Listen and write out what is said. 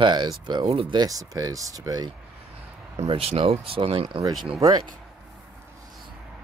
Repairs, but all of this appears to be original, so I think original brick.